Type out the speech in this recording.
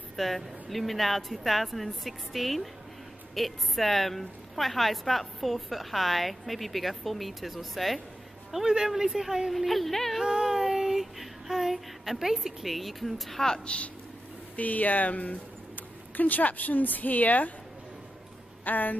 The Luminalle 2016. It's quite high, it's about 4 foot high, maybe bigger, 4 meters or so. I'm with Emily, say hi Emily. Hello. Hi. Hi. And basically you can touch the contraptions here and